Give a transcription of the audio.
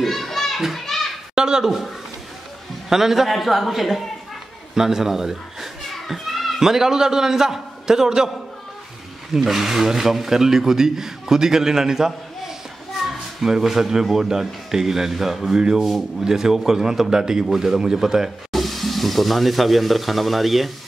झाड़ू झाड़ू है नानी सा, नानी सा नाराज है। मैं निकालू झाड़ू नानी सा, थे छोड़ दो। नानी सा काम कर ली, खुद ही कर ली नानी सा। मेरे को सच में बहुत डांटेगी नानी सा, वीडियो जैसे ऑफ कर दूंगा तब डांटेगी बहुत ज़्यादा, मुझे पता है। तो नानी साहब ये अंदर खाना बना रही है।